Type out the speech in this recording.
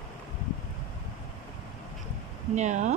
No.